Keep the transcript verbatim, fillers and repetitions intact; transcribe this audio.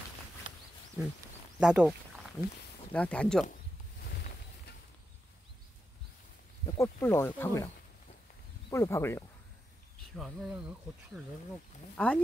응. 나도, 응? 나한테 안 줘. 꽃 불로 박으려고. 뿔로 박으려고. 비 안 올라가 고추를 내려놓고. 아니.